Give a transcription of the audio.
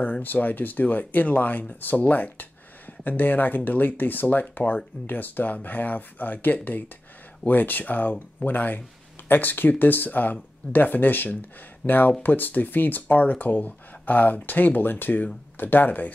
So I just do an inline select, and then I can delete the select part and just have getDate, which when I execute this definition now puts the feeds article table into the database.